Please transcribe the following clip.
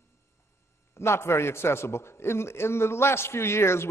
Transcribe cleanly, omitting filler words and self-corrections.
Not very accessible. In the last few years,